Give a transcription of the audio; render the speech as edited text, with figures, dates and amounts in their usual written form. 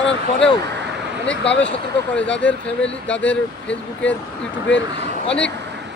করার পরেও অনেকভাবে সতর্ক করে, যাদের ফ্যামিলি, যাদের ফেসবুকের, ইউটিউবের অনেক।